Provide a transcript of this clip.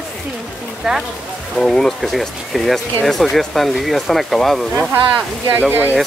Sin pintar. O unos que sí, que ya, esos ya están acabados, ¿no? Ajá, ya, y luego ya.